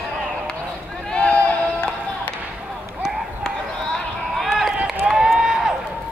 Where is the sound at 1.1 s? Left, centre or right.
Left.